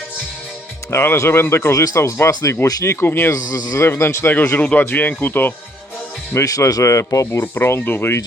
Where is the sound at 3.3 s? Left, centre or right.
Left.